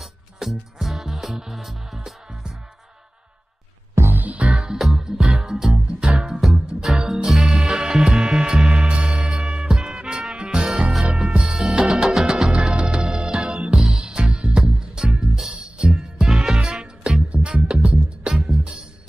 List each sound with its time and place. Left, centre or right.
0.0 s music: centre
4.5 s music: centre
10.6 s music: centre
12.7 s music: centre
17.3 s music: right
17.6 s music: centre